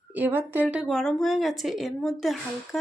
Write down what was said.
এবার তেলটা গরম হয়ে গেছে, এর মধ্যে হালকা।